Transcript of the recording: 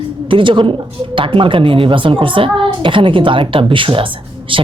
তিনি যখন টাকমার্কা নিয়ে নির্বাচন করছে, এখানে কিন্তু আরেকটা বিষয় আছে।